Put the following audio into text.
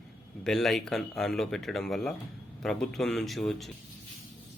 Bell icon ఆన్లో పెట్టడం వల్ల ప్రభుత్వం నుంచి వచ్చే.